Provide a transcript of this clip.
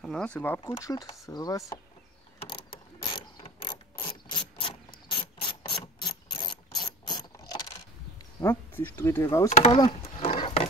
Na, sind wir abgerutschelt, sowas. Ja, die dritte rausgefallen.